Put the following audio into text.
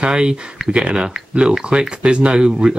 We're getting a little click. There's no